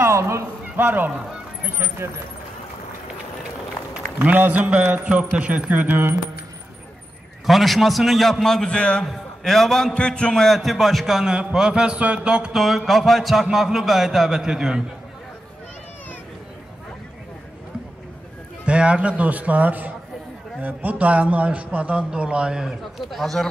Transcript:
Olun, var olun. Teşekkür ederim. Mülazım Bey'e çok teşekkür ediyorum. Konuşmasını yapmak üzere İrəvan Türk Cumhuriyeti Başkanı Profesör Doktor Gafar Çakmaklı Bey'i davet ediyorum. Değerli dostlar, bu dayanışmadan dolayı Azerbaycan.